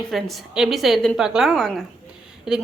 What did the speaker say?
Friends, எப்படி செய்கிறதுன்னு பார்க்கலாம் வாங்க. இதுக்கு.